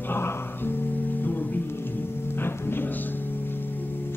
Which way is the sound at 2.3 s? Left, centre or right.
Left.